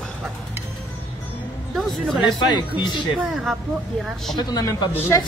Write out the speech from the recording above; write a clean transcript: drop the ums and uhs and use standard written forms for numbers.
Dans une relation Ce n'est pas écrit de couple, c'est chef. pas un rapport hiérarchique. En fait, on n'a même pas besoin Chef.